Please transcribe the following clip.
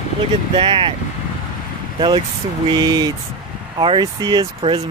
Look at that. That looks sweet. Arceus Prism.